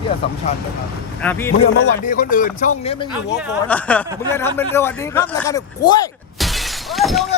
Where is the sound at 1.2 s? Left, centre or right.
Centre.